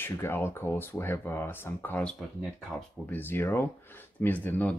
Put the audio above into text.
Sugar alcohols will have some carbs, but net carbs will be zero. It means they're not